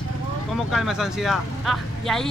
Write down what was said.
¿Cómo calma esa ansiedad? Ah, y ahí.